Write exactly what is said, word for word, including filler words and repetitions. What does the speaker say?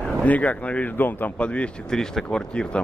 Никак на весь дом, там по двести-триста квартир там.